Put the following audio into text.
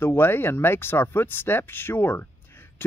the way and makes our footsteps sure.